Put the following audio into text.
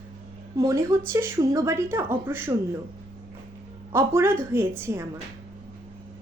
মনে হচ্ছে শূন্য বাড়িটা অপ্রসন্ন। অপরাধ হয়েছে আমার।